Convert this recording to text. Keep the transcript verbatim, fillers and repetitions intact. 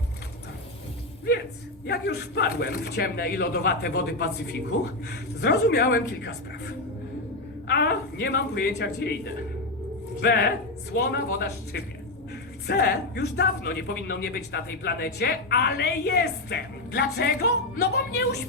Więc, jak już wpadłem w ciemne i lodowate wody Pacyfiku, zrozumiałem kilka spraw. A. Nie mam pojęcia, gdzie idę. B. Słona woda szczypie. C. Już dawno nie powinno mnie być na tej planecie, ale jestem. Dlaczego? No bo mnie uśpiło.